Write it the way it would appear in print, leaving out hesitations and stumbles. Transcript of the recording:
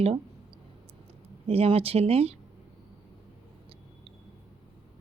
এই যে আমার ছেলে।